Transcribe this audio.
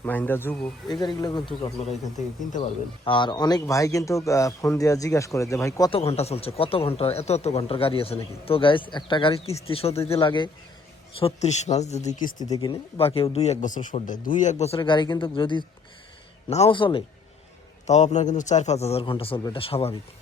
মাহিন্দ্রা যুব, এই গাড়িগুলো কিন্তু আপনারা এখান থেকে কিনতে পারবেন। আর অনেক ভাই কিন্তু ফোন দিয়ে জিজ্ঞাসা করে যে ভাই কত ঘন্টা চলছে, কত ঘন্টা, এত এত ঘন্টার গাড়ি আছে নাকি? তো গাইস, একটা গাড়ির কিস্তি শোধ দিতে লাগে 36 মাস যদি কিস্তিতে কিনে, বা কেউ 2-1 বছর শোধ দেয়। 2-1 বছরের গাড়ি কিন্তু যদি নাও চলে তাও আপনার কিন্তু 4-5 হাজার ঘন্টা চলবে, এটা স্বাভাবিক।